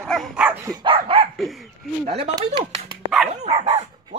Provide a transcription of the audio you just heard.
Dale, papito. Bueno.